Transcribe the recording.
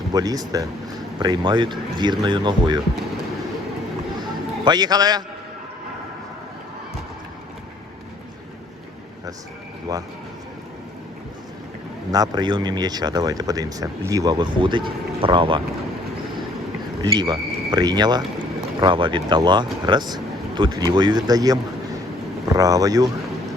Футболісти приймають вірною ногою. Поїхали! Раз, два. На прийомі м'яча. Давайте подивимося. Ліва виходить, права. Ліва прийняла, права віддала. Раз. Тут лівою віддаємо, правою.